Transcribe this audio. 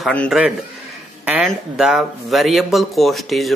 100 and the variable cost is.